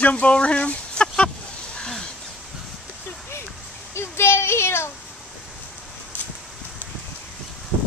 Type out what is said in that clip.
Jump over him. You barely hit him.